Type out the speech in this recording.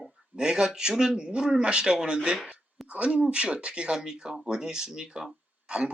내가 주는 물을 마시라고 하는데 끊임없이 어떻게 갑니까? 어디 있습니까? 안.